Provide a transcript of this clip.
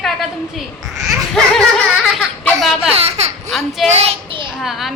काका तुमची, ते बाबा आमचे. हा.